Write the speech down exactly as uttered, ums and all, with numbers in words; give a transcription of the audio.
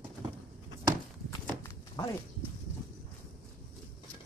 Vale.